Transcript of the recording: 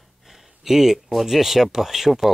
И вот здесь я пощупал.